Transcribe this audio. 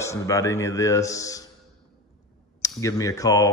About any of this, give me a call.